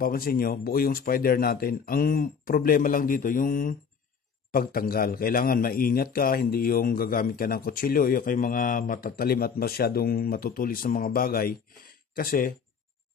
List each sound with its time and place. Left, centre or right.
0.0 s a man's voice: left